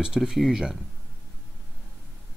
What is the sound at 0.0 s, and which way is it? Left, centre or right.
Speech, centre.